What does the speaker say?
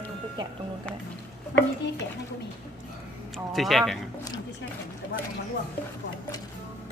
ไปแกะตรงนู้นก็ได้ มันมีที่แกะให้ก็มี อ๋อ ที่แช่แข็ง ที่แช่แข็งแต่ว่าเอามาลวกก่อน